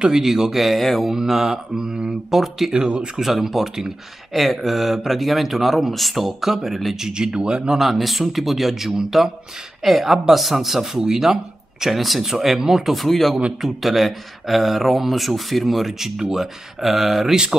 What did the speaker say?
Vi dico che è un scusate, un porting, è praticamente una ROM stock per LG G2, non ha nessun tipo di aggiunta, è abbastanza fluida, cioè nel senso è molto fluida come tutte le ROM su firmware G2.